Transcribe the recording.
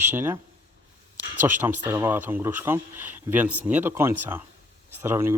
Ciśnienie. Coś tam sterowała tą gruszką, więc nie do końca sterownik.